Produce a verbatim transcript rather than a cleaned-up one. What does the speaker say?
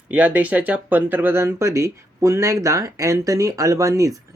या देशाच्या पंतप्रधानपदी पुन्हा एकदा अँथनी अल्बानीज.